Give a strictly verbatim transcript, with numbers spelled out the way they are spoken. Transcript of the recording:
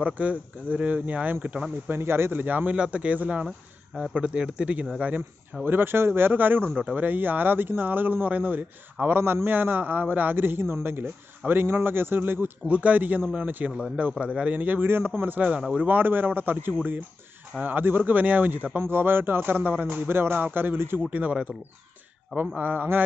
അവർക്ക് ഒരു ന്യായം കിട്ടണം. ഇപ്പോൾ എനിക്കറിയത്തില്ല, ജാമ്യമില്ലാത്ത കേസിലാണ് പെടുത്തി എടുത്തിരിക്കുന്നത്. കാര്യം ഒരു പക്ഷേ വേറൊരു കാര്യം കൂടെ ഉണ്ട് കേട്ടോ. അവരെ ഈ ആരാധിക്കുന്ന ആളുകളെന്ന് പറയുന്നവർ അവരുടെ നന്മയാണ് അവർ ആഗ്രഹിക്കുന്നുണ്ടെങ്കിൽ അവരിങ്ങനെയുള്ള കേസുകളിലേക്ക് കൊടുക്കാതിരിക്കുക എന്നുള്ളതാണ് ചെയ്യേണ്ടത് എൻ്റെ അഭിപ്രായം. കാര്യം എനിക്ക് ആ വീഡിയോ കണ്ടപ്പോൾ മനസ്സിലായതാണ്, ഒരുപാട് പേര് അവിടെ തടിച്ചു കൂടുകയും അത് ഇവർക്ക് വിനയാവുകയും ചെയ്തു. അപ്പം സ്വാഭാവികമായിട്ടും ആൾക്കാരെന്താ പറയുന്നത്, ഇവരവിടെ ആൾക്കാരെ വിളിച്ചു കൂട്ടിയെന്നേ പറയത്തുള്ളൂ. അപ്പം അങ്ങനെ.